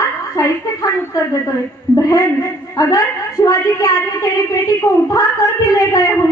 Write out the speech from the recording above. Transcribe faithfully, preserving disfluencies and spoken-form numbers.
शाहिस्ते खान उत्तर देतोय, "बहन, अगर शिवाजी के आदमी तेरी बेटी को उठा कर भी ले गए.